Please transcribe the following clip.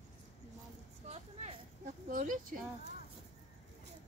فاطمه. دوره چی؟